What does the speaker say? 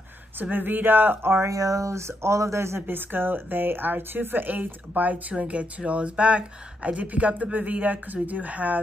So Belvita, Oreos, all of those Nabisco, they are 2 for $8, buy 2 and get $2 back. I did pick up the Belvita because we do have